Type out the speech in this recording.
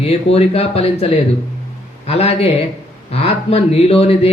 ఏ కోరిక ఫలించలేదు. అలాగే ఆత్మ నీలోనిదే.